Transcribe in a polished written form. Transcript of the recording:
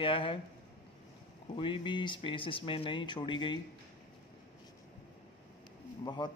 गया है, कोई भी स्पेस इसमें नहीं छोड़ी गई। बहुत।